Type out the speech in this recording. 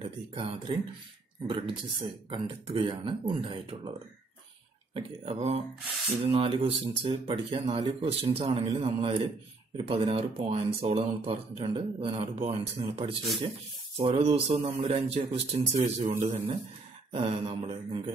Catherine bridges കണ്ടെത്തുകയാണ് ഉണ്ടായിട്ടുള്ളത്. Okay, അപ്പോൾ ഇത് 4 ക്വസ്റ്റ്യൻസ് പഠിക്കുക. 4 ക്വസ്റ്റ്യൻസ് ആണെങ്കിൽ നമ്മളതിൽ ഒരു 16 പോയിന്റ്സോളം നമ്മൾ പറഞ്ഞിട്ടുണ്ട്. 16 പോയിന്റ്സ് നിങ്ങൾ പഠിച്ചു വയ്ക്കുക. ഓരോ ദിവസവും നമ്മളൊരു 5 ക്വസ്റ്റ്യൻസ് വെച്ചുകൊണ്ട് തന്നെ നമ്മൾ നിങ്ങൾക്ക്.